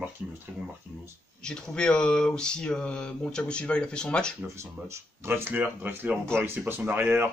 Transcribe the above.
Marquinhos, très bon Marquinhos. J'ai trouvé aussi, bon, Thiago Silva, il a fait son match. Il a fait son match. Draxler encore avec ses passes en arrière.